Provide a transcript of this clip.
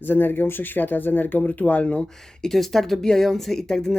Z energią wszechświata, z energią rytualną. I to jest tak dobijające i tak denerwujące.